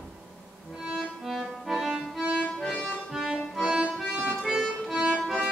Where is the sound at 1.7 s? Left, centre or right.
Centre.